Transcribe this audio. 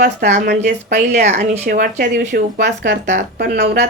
वाजता म्हणजेच पहिल्या आणि शेवटच्या दिवशी उपवास करतात, पण नवरात्र.